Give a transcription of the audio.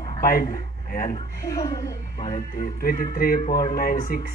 5. Ayan. Bale, 23,496.